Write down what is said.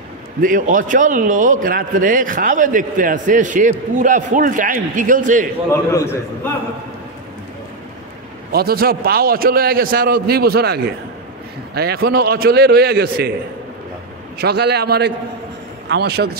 যে অচল লোক রাত্রে খাবে দেখতে আসে, সে পুরা ফুল টাইম কি খেলছে, অথচ পাও অচল হয়ে গেছে আরো 2 বছর আগে, এখনো অচলে রয়ে গেছে। সকালে আমার সঙ্গে।